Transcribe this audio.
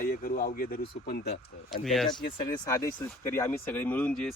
हे करू अवघे धरू सुपंथ. आणि त्याच्यात हे सगळे साधे शेतकरी आम्ही सगळे मिळून जे.